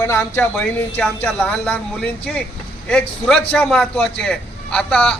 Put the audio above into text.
पण आमच्या बहिणींची, आमच्या लहान लहान मुलींची एक सुरक्षा महत्वाची आहे. आता.